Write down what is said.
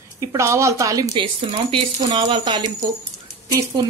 ఇప్పుడు ఆవాల తాలింపు వేస్తున్నాం. టీ స్పూన్ ఆవాల తాలింపు, టీ స్పూన్.